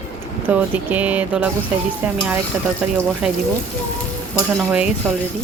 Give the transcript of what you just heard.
তো ওদিকে দোলা গুছাই দিছে, আমি আরেকটা তরকারিও বসাই দিব, বসানো হয়ে গেছে অলরেডি।